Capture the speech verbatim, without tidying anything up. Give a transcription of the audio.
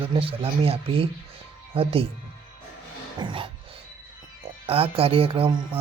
સલામી આપી હતી. આ કાર્યક્રમ.